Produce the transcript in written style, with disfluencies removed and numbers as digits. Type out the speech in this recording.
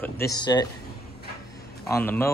Put this set on the mower.